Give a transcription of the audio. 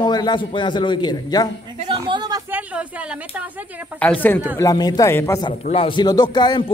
Mover el lazo, pueden hacer lo que quieran, ¿ya? Pero modo va a ser, o sea, la meta va a ser llegar a pasar al centro. La meta es pasar al otro lado. Si los dos caen,